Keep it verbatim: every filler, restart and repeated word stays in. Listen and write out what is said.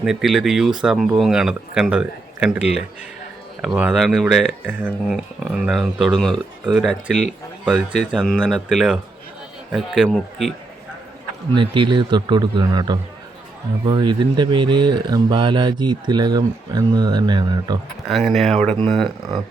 നെറ്റിയിലൊരു U സംഭവം കാണ കണ്ടത് കണ്ടിട്ടില്ലേ? അപ്പോൾ അതാണ് ഇവിടെ എന്താണ് തൊടുന്നത്. അതൊരു അച്ചിൽ പതിച്ച് ചന്ദനത്തിലോ ഒക്കെ മുക്കി നെറ്റിയിൽ തൊട്ട് കൊടുക്കുകയാണ് കേട്ടോ. അപ്പോൾ ഇതിന്റെ പേര് ബാലാജി തിലകം എന്ന് തന്നെയാണ് കേട്ടോ. അങ്ങനെ അവിടെ നിന്ന്.